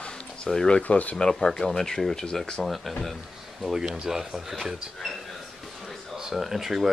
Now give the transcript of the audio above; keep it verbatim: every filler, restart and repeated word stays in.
So you're really close to Meadow Park Elementary, which is excellent, and then the lagoon's a lot of fun for kids. So entryway.